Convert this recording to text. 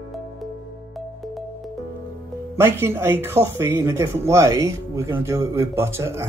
Making a coffee in a different way, we're going to do it with butter